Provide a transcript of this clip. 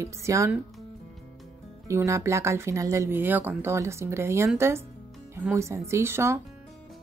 Y una placa al final del video con todos los ingredientes. Es muy sencillo.